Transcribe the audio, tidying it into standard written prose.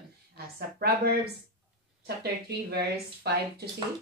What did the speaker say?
Sa Proverbs chapter 3 verse 5 to 6.